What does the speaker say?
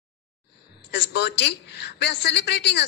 His birthday, we are celebrating a